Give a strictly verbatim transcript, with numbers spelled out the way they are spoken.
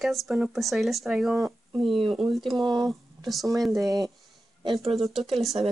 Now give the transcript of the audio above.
Bueno, pues hoy les traigo mi último resumen de el producto que les había.